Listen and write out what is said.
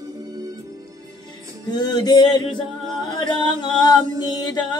그대를 사랑합니다.